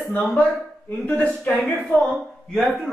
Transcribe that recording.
Number into the standard form, you have to